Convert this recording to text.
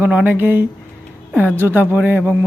এখন অনেকেই জুতা পরে এবং।